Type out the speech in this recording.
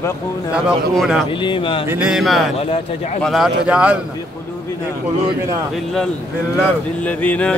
سبقونا بالإيمان. بالإيمان. ولا تجعل ولا تجعلنا في قلوبنا في قلوبنا غلا غلا للذين.